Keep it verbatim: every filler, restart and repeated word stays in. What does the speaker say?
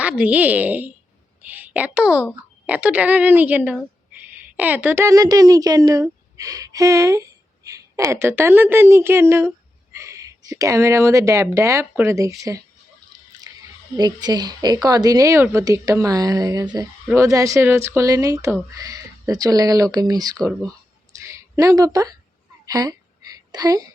আরে এত এত টানাটানি কেন, এত টানাটানি কেন, হ্যাঁ এত টানাটানি কেন? ক্যামেরার মধ্যে ড্যাব ড্যাব করে দেখছে দেখছে। এই কদিনেই ওর প্রতি একটা মায়া হয়ে গেছে। রোজ আসে, রোজ কোলে নেই তো, তো চলে গেলে ওকে মিস করব না বাবা। হ্যাঁ হ্যাঁ।